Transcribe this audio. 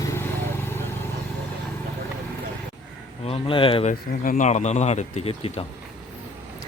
അപ്പോൾ നമ്മൾ ഏകദേശം ഇങ്ങനെ നടന്ന് നടന്ന് അടുത്തേക്ക് എത്തിയിട്ടാണ്.